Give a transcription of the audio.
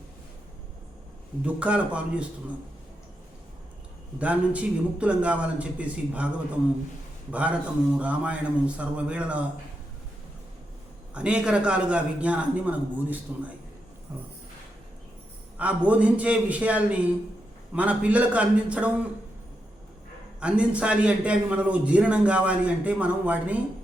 దుఃఖాల పాలు చేస్తున్నాం. దాని నుంచి విముక్తులం కావాలని చెప్పేసి భాగవతము, భారతము, రామాయణము సర్వవేళల అనేక రకాలుగా విజ్ఞానాన్ని మనకు బోధిస్తున్నాయి. ఆ బోధించే విషయాల్ని మన పిల్లలకు అందించాలి అంటే, అవి మనలో జీర్ణం కావాలి అంటే మనం వాటిని.